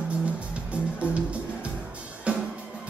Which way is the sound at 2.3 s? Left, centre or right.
Right.